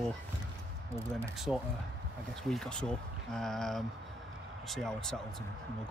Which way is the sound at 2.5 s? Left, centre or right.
Centre.